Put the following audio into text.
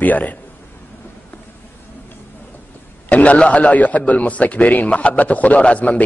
بیاره. ان الله لا یحب المستکبرین. محبت خدا را از من.